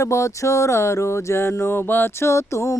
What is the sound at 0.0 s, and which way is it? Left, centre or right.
Mantra, left.